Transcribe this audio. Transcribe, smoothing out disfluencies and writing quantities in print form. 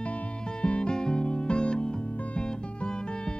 (no speech)